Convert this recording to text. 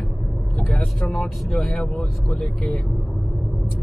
क्योंकि एस्ट्रोनॉट्स जो हैं वो इसको लेके।